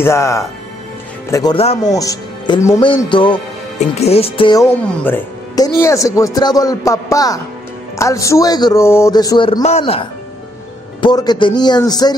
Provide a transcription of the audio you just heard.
Recordamos el momento en que este hombre tenía secuestrado al papá, al suegro de su hermana, porque tenían